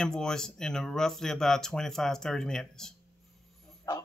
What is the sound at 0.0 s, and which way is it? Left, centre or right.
Speech, centre.